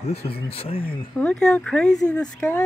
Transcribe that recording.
This is insane. Look how crazy the sky